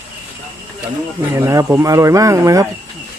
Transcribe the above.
นี่นะครับผมอร่อยมากนะครับ